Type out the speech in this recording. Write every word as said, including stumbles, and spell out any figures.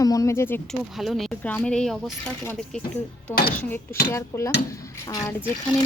মন মেজাজ একটুও ভালো নেই। গ্রামের এই অবস্থা তোমাদেরকে একটু তোমাদের সঙ্গে একটু শেয়ার করলাম। আর যেখানে।